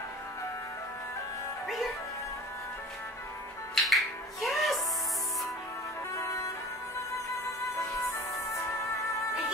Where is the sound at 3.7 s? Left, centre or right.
Centre.